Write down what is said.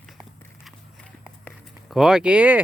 Go iki.